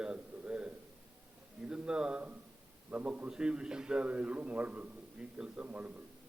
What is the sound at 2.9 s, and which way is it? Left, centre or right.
A man's voice, centre.